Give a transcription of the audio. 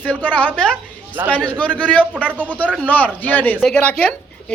Sell করা হবে Spanish গরগরীয় potter কবুতরের নর জিয়ানেস দেখে রাখেন।